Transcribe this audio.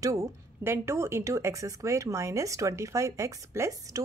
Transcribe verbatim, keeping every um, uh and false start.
two, then two into x square minus twenty-five x plus two.